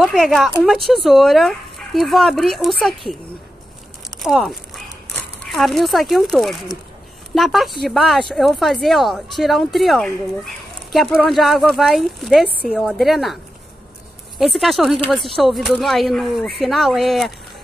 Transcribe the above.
Vou pegar uma tesoura e vou abrir o saquinho. Ó, abri o saquinho todo. Na parte de baixo, eu vou fazer, ó, tirar um triângulo, que é por onde a água vai descer, ó, drenar. Esse cachorrinho que vocês estão ouvindo aí no final é...